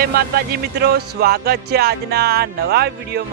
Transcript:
માતાજી મિત્રો, સ્વાગત છે આજના નવા વિડીયોમાં.